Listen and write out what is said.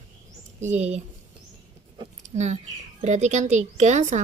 Y. Nah, berarti kan 3 sama.